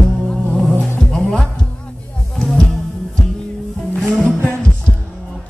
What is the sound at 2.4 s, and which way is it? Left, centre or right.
Music, centre.